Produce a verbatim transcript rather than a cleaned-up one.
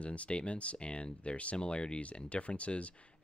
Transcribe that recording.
And statements and their similarities and differences.